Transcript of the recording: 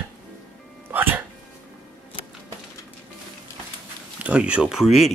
Archer. Oh, you're so pretty.